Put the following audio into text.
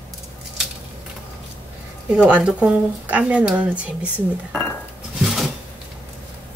이거 완두콩 까면은 재밌습니다.